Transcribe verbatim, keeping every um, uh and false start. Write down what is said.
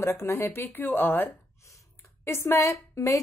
रखना है P Q R. इसमें।